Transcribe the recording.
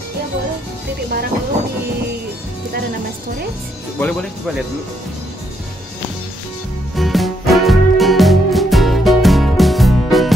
Ya boleh, titip barang dulu di kita ada nama storage. Boleh, boleh, coba lihat dulu.